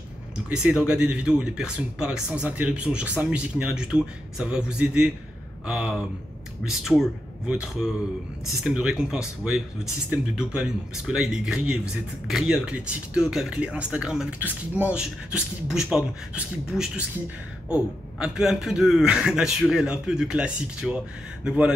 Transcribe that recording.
Donc essayez de regarder des vidéos où les personnes parlent sans interruption, genre sans musique ni rien du tout. Ça va vous aider à restore votre système de récompense, vous voyez, votre système de dopamine. Parce que là, il est grillé, vous êtes grillé avec les TikTok, avec les Instagram, avec tout ce qui mange, tout ce qui bouge, pardon, tout ce qui bouge, tout ce qui... Oh, un peu de naturel, un peu de classique, tu vois. Donc voilà.